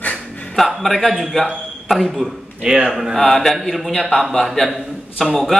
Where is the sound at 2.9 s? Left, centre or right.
Centre.